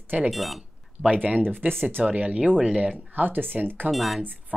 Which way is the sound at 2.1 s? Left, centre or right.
Right.